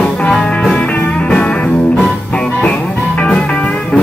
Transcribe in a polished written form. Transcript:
(no speech)